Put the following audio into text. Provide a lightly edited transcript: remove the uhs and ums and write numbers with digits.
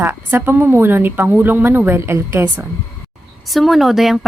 Sa pamumuno ni Pangulong Manuel L. Quezon. Sumunod ay ang